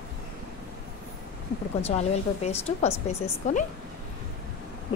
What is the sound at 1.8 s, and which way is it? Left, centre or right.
A woman's voice, left.